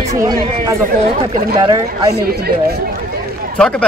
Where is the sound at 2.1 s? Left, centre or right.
Right.